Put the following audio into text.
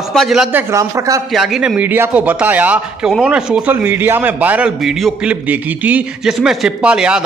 बसपा जिलाध्यक्ष रामप्रकाश त्यागी ने मीडिया को बताया कि उन्होंने सोशल मीडिया में viral video clip देखी थी, जिसमें शिवपाल यादव।